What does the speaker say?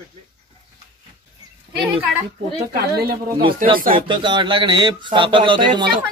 पोतं काढलेल्या बरोबर. नुसता पोतं काढला का नाही, सापच गावतोय तुम्हाला.